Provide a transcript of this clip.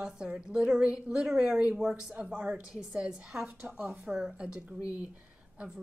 Authored. Literary works of art, he says, have to offer a degree of